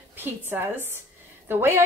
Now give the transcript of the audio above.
Pizzas. The way I